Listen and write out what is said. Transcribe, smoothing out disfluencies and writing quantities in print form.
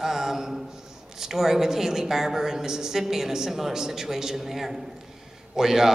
story with Haley Barbour in Mississippi in a similar situation there. Well, yeah,